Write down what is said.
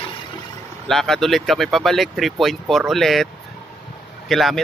Lakad ulit kami pabalik, 3.4 ulit kilometers.